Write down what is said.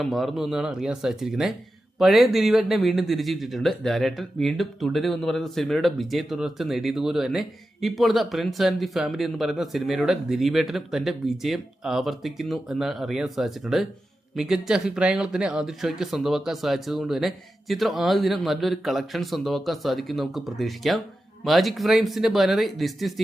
മാറുന്നു എന്നാണ് അറിയാൻ സാധിച്ചിരിക്കുന്നത്. പഴയ ദിലീപേട്ടനെ വീണ്ടും തിരിച്ചിട്ടിട്ടുണ്ട്. ലാലേട്ടൻ വീണ്ടും തുടരും എന്ന് പറയുന്ന സിനിമയുടെ വിജയ തുടർച്ച നേടിയതുപോലെ തന്നെ ഇപ്പോൾ the Prince and the family എന്ന് പറയുന്ന സിനിമയിലൂടെ ദിലീപേട്ടനും തന്റെ വിജയം ആവർത്തിക്കുന്നു എന്നാണ് അറിയാൻ സാധിച്ചിട്ടുണ്ട്. മികച്ച അഭിപ്രായങ്ങൾ തന്നെ ആദ്യ ഷോയ്ക്ക് സ്വന്തമാക്കാൻ സാധിച്ചതുകൊണ്ട് തന്നെ ചിത്രം ആദ്യ ദിനം നല്ലൊരു കളക്ഷൻ സ്വന്തമാക്കാൻ സാധിക്കും നമുക്ക് പ്രതീക്ഷിക്കാം. മാജിക് ഫ്രെയിംസിന്റെ ബാനറിൽ ലിസ്റ്റിൻ.